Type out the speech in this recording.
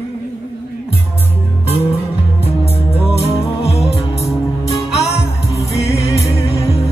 Oh, I feel.